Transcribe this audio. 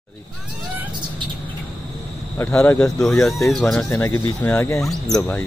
18 अगस्त 2023 वानर सेना के बीच में आ गए हैं। लो भाई।